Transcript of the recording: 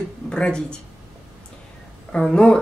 бродить. Но